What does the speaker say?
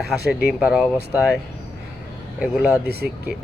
হাঁসের ডিম পাড়া অবস্থায় এগুলা দিছি।